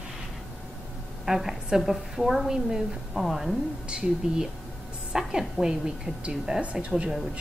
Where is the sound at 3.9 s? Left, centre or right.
Centre.